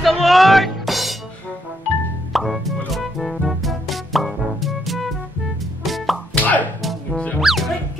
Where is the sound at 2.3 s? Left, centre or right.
Centre.